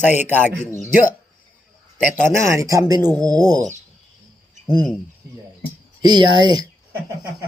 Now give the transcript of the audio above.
ส่กากินเยอะ แต่ต่อหน้านี่ทำเป็นโอ้โห พี่ใหญ่ พี่ใหญ่